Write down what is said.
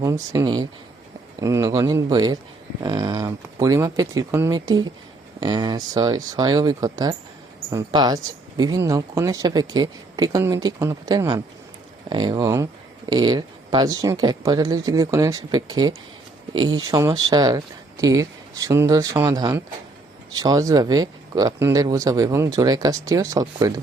নবম শ্রেণীর গণিত বইয়ের পরিমাপে ত্রিকোণমিতি 6 অভিজ্ঞতার 5 বিভিন্ন কোণের সাপেক্ষে ত্রিকোণমিতিক অনুপাতের মান এবং এর 5.1 45 ডিগ্রি কোণের সাপেক্ষে এই সমস্যাটির সুন্দর সমাধান সহজভাবে আপনাদের বোঝাবো এবং জোড়াই কাজটিও সলভ করে দেবো।